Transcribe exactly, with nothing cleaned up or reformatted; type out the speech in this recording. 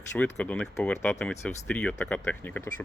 Швидко до них повертатиметься в стрій така техніка. То що